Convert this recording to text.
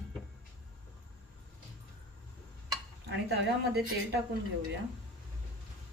आणि तव्यामध्ये तेल टाकून घेऊया.